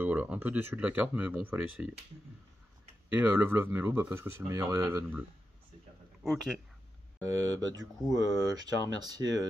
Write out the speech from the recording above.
Voilà, un peu déçu de la carte, mais bon, fallait essayer. Et Love Love Mellow, bah, parce que c'est le meilleur Evan bleu. Ok. Bah, du coup, je tiens à remercier.